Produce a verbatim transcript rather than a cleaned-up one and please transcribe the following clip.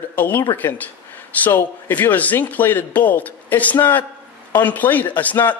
A lubricant. So if you have a zinc-plated bolt, it's not unplated, it's not.